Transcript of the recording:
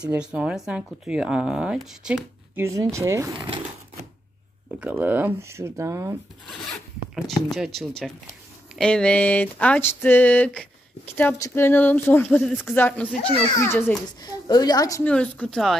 Silir sonra sen kutuyu aç. Çek, yüzünü çek. Bakalım şuradan açınca açılacak. Evet, açtık. Kitapçıklarını alalım, sonra patates kızartması için okuyacağız Eliz. Öyle açmıyoruz Kutay.